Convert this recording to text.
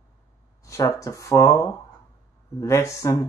Chapter 4, Lesson